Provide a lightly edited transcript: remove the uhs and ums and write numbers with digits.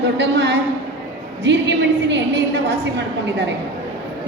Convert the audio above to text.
ದೊಡ್ಡಮ್ಮ ಜೀರಿಗೆ ಮೆಣಸಿನ ಎಣ್ಣೆಯಿಂದ ವಾಸಿ ಮಾಡ್ಕೊಂಡಿದ್ದಾರೆ.